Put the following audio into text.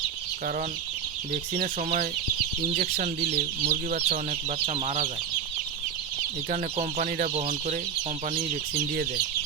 কারণ ভ্যাকসিনের সময় ইনজেকশন দিলে মুরগি বাচ্চা অনেক বাচ্চা মারা যায়। এই কারণে কোম্পানিটা বহন করে, কোম্পানি ভ্যাকসিন দিয়ে দেয়।